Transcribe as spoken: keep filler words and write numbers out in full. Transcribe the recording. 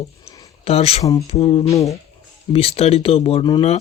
তার সম্পূর্ণ বিস্তারিত বর্ণনা।